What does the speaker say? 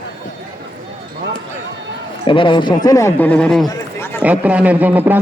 এবার অবশ্য চলে এক ডেলিভারি, এক রানের জন্য।